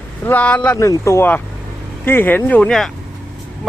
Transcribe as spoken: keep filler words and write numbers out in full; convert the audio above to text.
ล้านละหนึ่งตัว ที่เห็นอยู่เนี่ย